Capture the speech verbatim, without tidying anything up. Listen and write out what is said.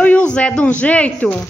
Eu e o Zé de um jeito.